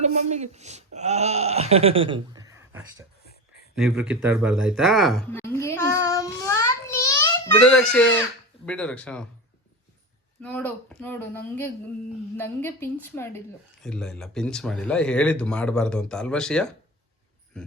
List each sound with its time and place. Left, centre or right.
0.0 s speech: centre
10.4 s speech: centre